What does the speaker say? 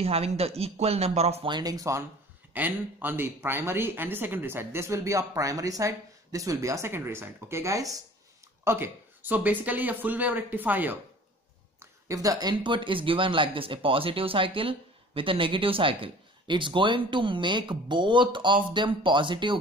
Having the equal number of windings on N on the primary and the secondary side. This will be our primary side, this will be our secondary side. Okay guys? Okay, so basically a full wave rectifier, if the input is given like this, a positive cycle with a negative cycle, it's going to make both of them positive.